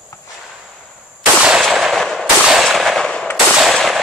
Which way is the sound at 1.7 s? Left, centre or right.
Centre.